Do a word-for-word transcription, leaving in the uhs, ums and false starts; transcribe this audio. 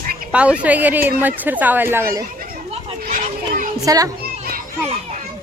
पाऊस वगैरे येईल, मच्छर चावायला लागले. चला.